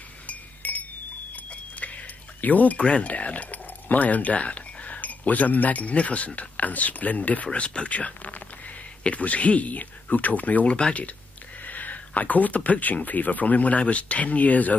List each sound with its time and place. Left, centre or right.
0.3 s clink: left
1.3 s a sound: left
2.4 s speech: left
2.8 s speech: left
3.1 s speech: left
7.5 s speech: left
7.9 s speech: left
10.7 s speech: left
11.6 s speech: left